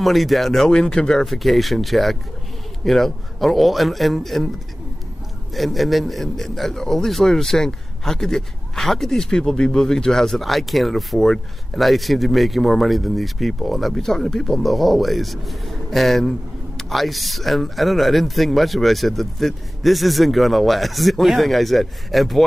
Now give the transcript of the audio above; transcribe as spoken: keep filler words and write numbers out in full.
Money down, no income verification check, you know, and all and and and and, and then and, and all these lawyers are saying, how could they, how could these people be moving into a house that I can't afford, and I seem to be making more money than these people? And I'd be talking to people in the hallways, and I and I don't know, I didn't think much of it. I said that this isn't going to last. The only Yeah. thing I said, and boy.